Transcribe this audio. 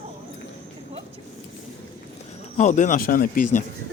А година ще не пізня.